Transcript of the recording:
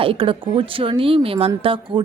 ఇక్కడ కూర్చొని మేమంతా.